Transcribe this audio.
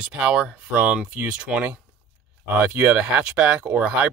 Power from Fuse 20. If you have a hatchback or a hybrid,